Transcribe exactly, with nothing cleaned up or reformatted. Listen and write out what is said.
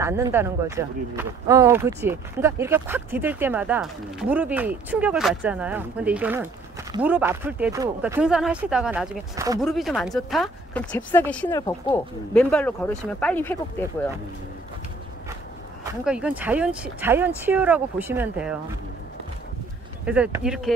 않는다는 거죠. 어, 그렇지. 그러니까 이렇게 콱 디딜 때마다 음. 무릎이 충격을 받잖아요. 근데 이거는 무릎 아플 때도, 그러니까 등산하시다가 나중에 어, 무릎이 좀 안 좋다? 그럼 잽싸게 신을 벗고 음. 맨발로 걸으시면 빨리 회복되고요. 음. 그러니까 이건 자연 치, 자연 치유라고 보시면 돼요. 그래서 이렇게.